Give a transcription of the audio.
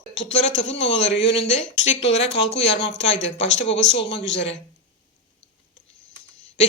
Putlara tapınmamaları yönünde sürekli olarak halkı uyarmaktaydı. Başta babası olmak üzere. Ve